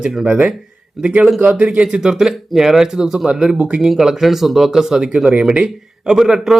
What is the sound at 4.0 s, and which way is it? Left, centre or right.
Speech, centre.